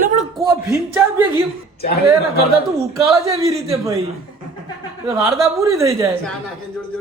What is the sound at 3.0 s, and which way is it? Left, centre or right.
A man's voice, centre.